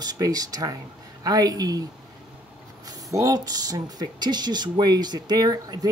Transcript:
space-time, i.e., false and fictitious ways that they